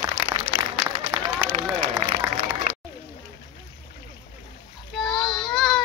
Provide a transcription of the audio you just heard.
Moi ben.